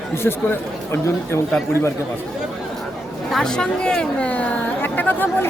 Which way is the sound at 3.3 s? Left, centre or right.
Centre.